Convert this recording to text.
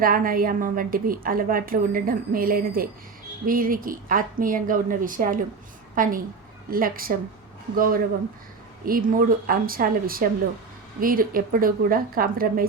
ప్రాణాయామం వంటివి అలవాట్లు ఉండడం మేలైనదే. వీరికి ఆత్మీయంగా ఉన్న విషయాలు పని, లక్ష్యం, గౌరవం ఈ మూడు అంశాల విషయంలో వీరు ఎప్పుడూ కూడా కాంప్రమైజ్.